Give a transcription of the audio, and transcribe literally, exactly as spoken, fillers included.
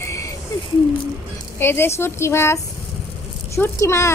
এই যে শুটকি মাছ, শুটকি মাছ।